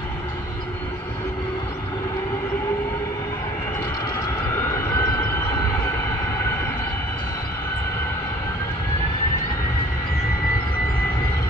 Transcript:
(no speech)